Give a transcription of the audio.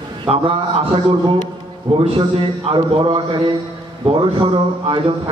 আমরা আশা করব ভবিষ্যতে আরো বড় আকারে বড় সড় আয়োজন।